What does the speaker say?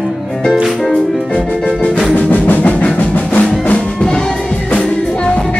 (no speech)